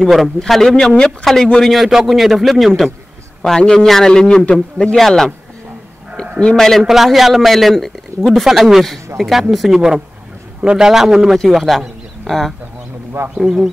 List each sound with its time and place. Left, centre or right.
0.0 s a man's voice: centre
4.9 s a man's voice: centre
6.5 s a man's voice: centre
6.8 s a man's voice: centre
8.5 s a man's voice: centre
9.8 s a man's voice: centre
13.4 s a man's voice: centre